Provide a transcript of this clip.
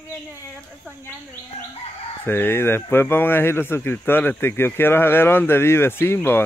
Viene soñando, viene. Sí, después vamos a decir los suscriptores, que yo quiero saber dónde vive Simba.